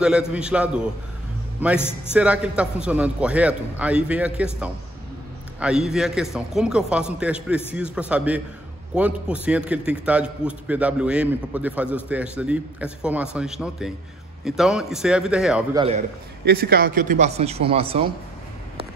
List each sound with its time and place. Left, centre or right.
0.0 s a man's voice: centre
1.8 s a man's voice: centre
2.1 s a man's voice: centre
5.6 s a man's voice: centre
16.4 s a man's voice: right